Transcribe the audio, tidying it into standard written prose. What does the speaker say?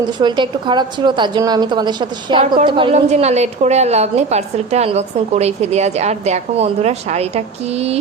কিন্তু শরীরটা একটু খারাপ ছিল, তার জন্য আমি তোমাদের সাথে শেয়ার করতে পারলাম যে না, লেট করে আর লাভ নেই, পার্সেলটা আনবক্সিং করেই ফেলি আজ। আর দেখো বন্ধুরা, শাড়িটা কি